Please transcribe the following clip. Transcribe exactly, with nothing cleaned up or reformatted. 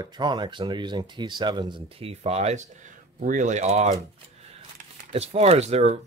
Electronics, and they're using T sevens and T fives. Really odd. As far as their